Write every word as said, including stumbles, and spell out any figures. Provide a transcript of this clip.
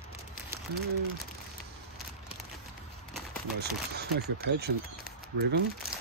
Uh, almost looks like a pageant ribbon.